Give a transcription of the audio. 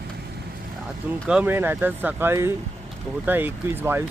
आतून कम आहे, नाही तर सकाळी होता 21-22.